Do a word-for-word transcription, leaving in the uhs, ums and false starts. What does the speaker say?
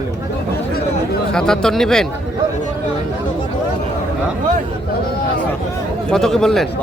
সাতাত্তর নেবেন? কত কি বললেন?